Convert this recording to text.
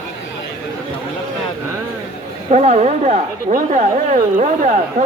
चला, होऊ द्या, होऊ द्या, ए होऊ द्या.